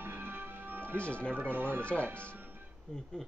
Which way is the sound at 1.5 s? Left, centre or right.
Right.